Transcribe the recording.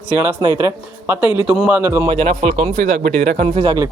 ಸಿಗೋಣ ಸ್ನೇಹಿತರೆ. ಮತ್ತು ಇಲ್ಲಿ ತುಂಬ ಅಂದರೆ ತುಂಬ ಜನ ಫುಲ್ ಕನ್ಫ್ಯೂಸ್ ಆಗಿಬಿಟ್ಟಿದ್ದೀರಾ. ಕನ್ಫ್ಯೂಸ್ ಆಗ್ಲಿಕ್ಕೆ.